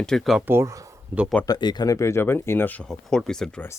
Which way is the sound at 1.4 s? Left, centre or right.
Left.